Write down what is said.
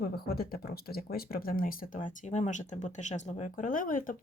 Ви виходите просто з якоїсь проблемної ситуації. Ви можете бути жезловою королевою, тобто